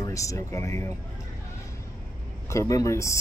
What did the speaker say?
Steph Cunningham. Cause remember,